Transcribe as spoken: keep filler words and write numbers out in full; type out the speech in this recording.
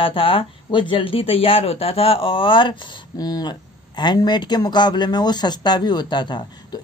था वो जल्दी तैयार होता था और हैंडमेड के मुकाबले में वो सस्ता भी होता था। तो।